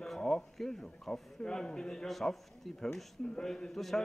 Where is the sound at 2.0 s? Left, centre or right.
Centre.